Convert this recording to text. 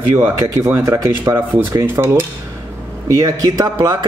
Viu, ó, que aqui vão entrar aqueles parafusos que a gente falou. E aqui tá a placa.